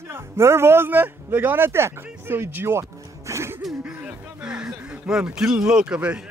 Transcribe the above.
Nervoso, né? Legal, né, Teco? Seu idiota. Mano, que louca, velho.